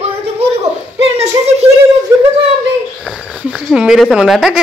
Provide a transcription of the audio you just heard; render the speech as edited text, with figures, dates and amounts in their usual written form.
वो देखो, फिर मैं कैसे खीरी तो फिर सामने। मेरे से नाटक।